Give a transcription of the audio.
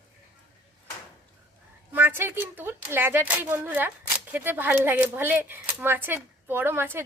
মাছের কিন্তু লেজাটাই বন্ধুরা খেতে ভাল লাগে, বলে মাছের বড় মাছের।